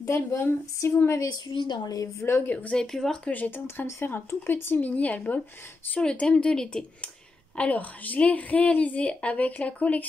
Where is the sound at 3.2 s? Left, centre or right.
Left.